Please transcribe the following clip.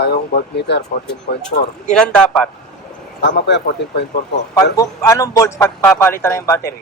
Tayong voltmeter, 14.4. Ilan dapat? Tama po yan, 14.4 po. Anong volt pagpapalitan na yung battery?